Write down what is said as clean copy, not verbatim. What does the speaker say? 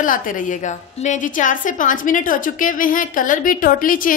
चलाते रहिएगा। लें जी, 4 से 5 मिनट हो चुके हुए हैं, कलर भी टोटली चेंज।